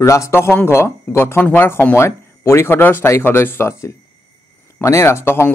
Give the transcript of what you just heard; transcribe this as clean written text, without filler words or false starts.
ৰাষ্ট্ৰসংঘ গঠন হোৱাৰ সময়ত পৰিষদৰ স্থায়ী সদস্য আছিল। মানে ৰাষ্ট্ৰসংঘ।